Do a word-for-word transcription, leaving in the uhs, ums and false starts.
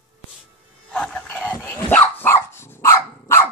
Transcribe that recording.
Want some candy?